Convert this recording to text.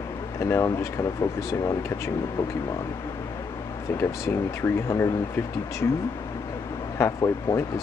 And now I'm just kind of focusing on catching the Pokemon. I think I've seen 352. Halfway point is